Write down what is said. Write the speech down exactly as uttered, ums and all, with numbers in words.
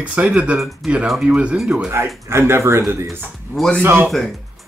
Excited that, you know, he was into it. I, I'm never into these. So- What did you think?